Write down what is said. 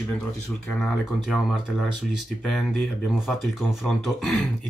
Bentrovati sul canale, continuiamo a martellare sugli stipendi. Abbiamo fatto il confronto.